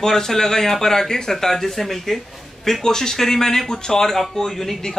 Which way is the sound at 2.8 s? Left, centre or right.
Centre.